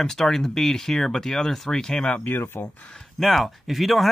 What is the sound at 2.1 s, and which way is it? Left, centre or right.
Speech, left.